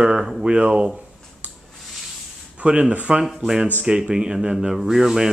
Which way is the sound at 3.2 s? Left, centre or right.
Centre.